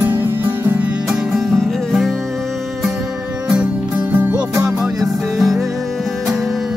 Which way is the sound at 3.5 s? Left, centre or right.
Centre.